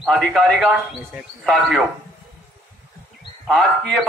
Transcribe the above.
अधिकारीगण, साथियों, आज की ये।